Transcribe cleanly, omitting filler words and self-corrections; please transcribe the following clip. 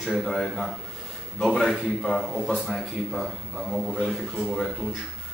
Da je jedna dobra ekipa, opasna ekipa, da mogu velike klubove tući.